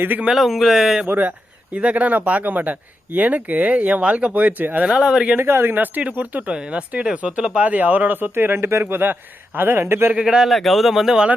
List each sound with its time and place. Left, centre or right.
0.3 s speech: centre
1.0 s speech: right
1.7 s speech: right
4.9 s speech: centre
5.4 s speech: right
5.8 s speech: right
10.2 s speech: centre
10.5 s speech: centre